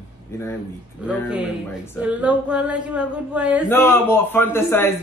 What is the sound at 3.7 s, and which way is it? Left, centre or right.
A man's voice, centre.